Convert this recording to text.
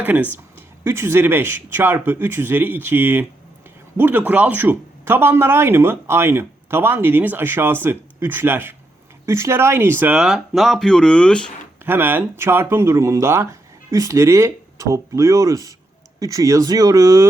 Bakınız 3 üzeri 5 çarpı 3 üzeri 2. Burada kural şu. Tabanlar aynı mı? Aynı. Taban dediğimiz aşağısı. Üçler. Üçler aynıysa ne yapıyoruz? Hemen çarpım durumunda üstleri topluyoruz. 3'ü yazıyoruz.